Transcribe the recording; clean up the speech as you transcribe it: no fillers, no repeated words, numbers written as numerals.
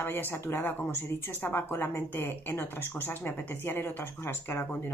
Ya saturada, como os he dicho, estaba con la mente en otras cosas, me apetecía leer otras cosas que ahora a continuación.